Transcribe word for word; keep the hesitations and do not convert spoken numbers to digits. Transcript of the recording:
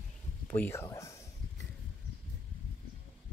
Поїхали.